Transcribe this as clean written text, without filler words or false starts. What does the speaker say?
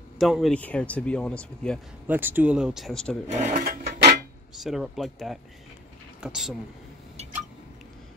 Don't really care, to be honest with you. Let's do a little test of it right. Set her up like that. Got some.